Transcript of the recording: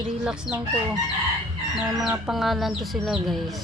Relax lang to. May mga pangalan to sila, guys.